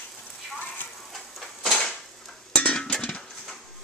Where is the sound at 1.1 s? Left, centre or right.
Centre.